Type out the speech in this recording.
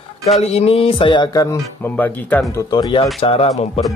Kali ini saya akan membagikan tutorial cara